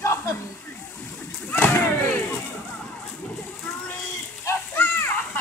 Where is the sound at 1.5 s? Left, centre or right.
Left.